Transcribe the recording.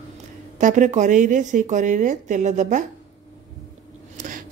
ତାପରେ ସେଇ କରେଇରେ ତେଲ ଦେବା।